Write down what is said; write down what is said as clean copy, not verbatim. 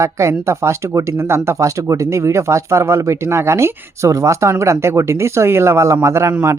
అక్క ఎంత ఫాస్ట్ కొట్టిందంటే అంత ఫాస్ట్ కొట్టింది. Video fast forward పెట్టినా కానీ సో వాస్తవానికి కూడా అంతే కొట్టింది. సో ఇలా వాళ్ళ మదర్ అనమాట.